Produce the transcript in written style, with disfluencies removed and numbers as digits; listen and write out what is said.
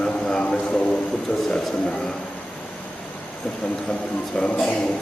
พราหมณ์และก็พุทธศาสนา และฟังคำสอนของหลวง